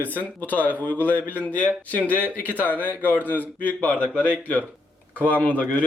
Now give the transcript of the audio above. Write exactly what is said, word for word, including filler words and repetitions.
Bu tarifi uygulayabilin diye. Şimdi iki tane gördüğünüz büyük bardaklara ekliyorum. Kıvamını da görüyorsunuz.